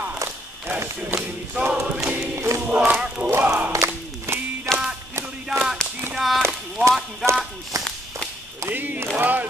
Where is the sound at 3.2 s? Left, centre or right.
Centre.